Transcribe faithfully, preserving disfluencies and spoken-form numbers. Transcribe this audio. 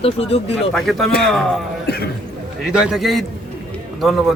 সুযোগ দিল। তাকে তো আমি আহ, হৃদয় থেকেই ধন্যবাদ।